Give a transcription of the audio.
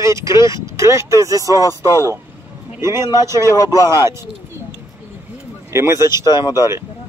Навіть крихти зі свого столу. І він начав його благать. І ми зачитаємо далі.